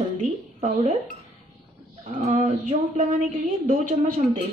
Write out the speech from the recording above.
हल्दी पाउडर। जौंक लगाने के लिए 2 चम्मच हम तेल।